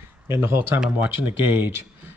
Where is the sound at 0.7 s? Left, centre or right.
Centre.